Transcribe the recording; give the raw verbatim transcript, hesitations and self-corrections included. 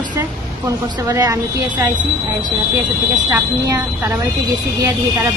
করছে, ফোন করছে বলে আমি পিএসএ আইসি, এসে পিএসএ থেকে স্টাফ নিয়ে তারা বাড়িতে গেছি, গিয়ে দিয়ে তারা।